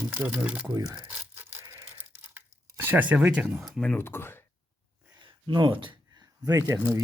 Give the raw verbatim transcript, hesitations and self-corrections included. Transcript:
Одною рукою. Зараз я витягну минутку. Ну от, витягнув.